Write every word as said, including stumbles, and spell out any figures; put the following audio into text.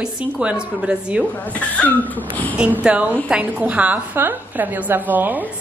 Cinco anos pro Brasil. Quase cinco. Então, tá indo com o Rafa pra ver os avós.